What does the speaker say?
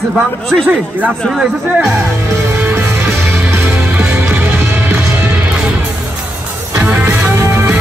四方继续给大家吹了，谢谢。